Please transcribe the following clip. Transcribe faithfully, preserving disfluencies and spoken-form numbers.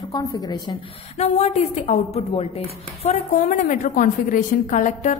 Configuration. Now what is the output voltage? For a common emitter configuration, collector